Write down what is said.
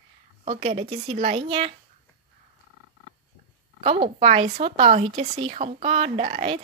Ok, để Chelsea lấy nha. Có một vài số tờ thì Chelsea không có để.